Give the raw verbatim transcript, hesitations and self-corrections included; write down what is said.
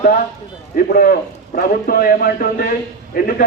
ఇప్పుడు ప్రభుత్వం ఏమంటుంది? ఎన్నికల.